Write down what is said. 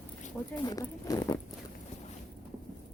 어제 내가 해본.